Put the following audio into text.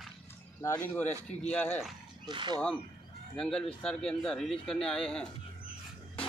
नागिन को रेस्क्यू किया है, उसको हम जंगल विस्तार के अंदर रिलीज करने आए हैं।